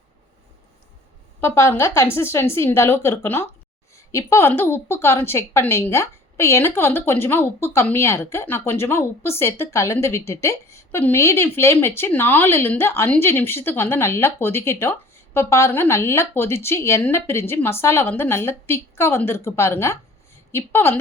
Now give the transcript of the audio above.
இப்போ பாருங்கள், கன்சிஸ்டன்சி இந்த அளவுக்கு இருக்கணும். இப்போ வந்து உப்பு காரம் செக் பண்ணிங்க. இப்போ எனக்கு வந்து கொஞ்சமாக உப்பு கம்மியாக இருக்குது. நான் கொஞ்சமாக உப்பு சேர்த்து கலந்து விட்டுட்டு இப்போ மீடியம் ஃப்ளேம் வச்சு 4லேருந்து 5 நிமிஷத்துக்கு வந்து நல்லா கொதிக்கட்டும். இப்போ பாருங்கள், நல்லா கொதித்து எண்ணெய் பிரிஞ்சு மசாலா வந்து நல்லா திக்காக வந்திருக்கு பாருங்கள். இப்போ வந்து.